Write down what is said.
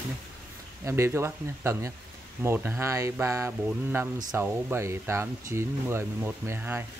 Em đếm cho bác nhé, tầng nhé. 1 2 3 4 5 6 7 8 9 10 11 12.